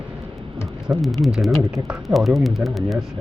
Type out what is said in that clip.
그래서 이 문제는 그렇게 크게 어려운 문제는 아니었어요.